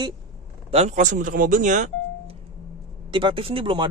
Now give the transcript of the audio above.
Dan kalau sebenarnya mobilnya, tipe aktif ini belum ada.